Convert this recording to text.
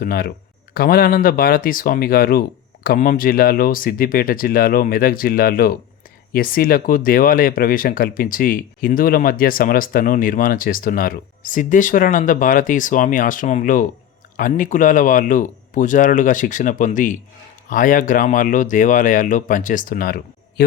కమలానంద భారతీ స్వామి గారు ఖమ్మం జిల్లాలో, సిద్దిపేట జిల్లాలో, మెదక్ జిల్లాలో ఎస్సీలకు దేవాలయ ప్రవేశం కల్పించి హిందువుల మధ్య సమరసతను నిర్మాణం చేస్తున్నారు. సిద్ధేశ్వరానంద భారతీ స్వామి ఆశ్రమంలో అన్ని కులాల వాళ్ళు పూజారులుగా శిక్షణ పొంది ఆయా గ్రామాల్లో దేవాలయాల్లో పనిచేస్తున్నారు.